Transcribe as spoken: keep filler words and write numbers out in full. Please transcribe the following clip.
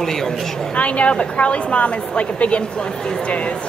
On the show. I know, but Crowley's mom is like a big influence these days.